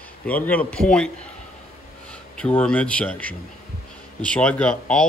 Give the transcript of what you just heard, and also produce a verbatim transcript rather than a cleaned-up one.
But I've got a point to her midsection. And so I've got all